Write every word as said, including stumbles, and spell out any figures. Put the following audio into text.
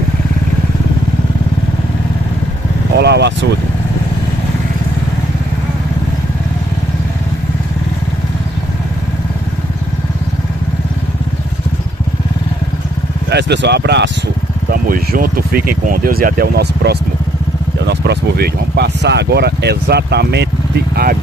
Olha lá o açude. É isso, pessoal, abraço. Tamo junto, fiquem com Deus e até o nosso próximo, até o nosso próximo vídeo. Vamos passar agora exatamente agora.